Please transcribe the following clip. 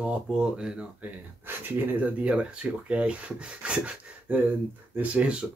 Dopo, no, ti viene da dire sì, ok, nel senso.